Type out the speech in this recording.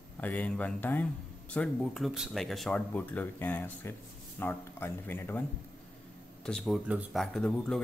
Again one time. So it boot loops like a short boot loop, you can ask it, not an infinite one. Just boot loops back to the bootlogo.